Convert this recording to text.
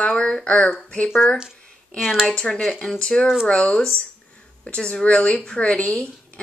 Flower or paper, and I turned it into a rose, which is really pretty.